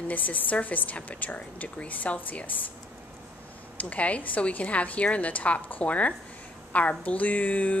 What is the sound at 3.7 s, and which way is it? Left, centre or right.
A woman's voice, left.